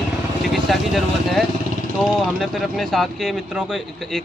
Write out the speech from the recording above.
चिकित्सा की ज़रूरत है। तो हमने फिर अपने साथ के मित्रों को एक।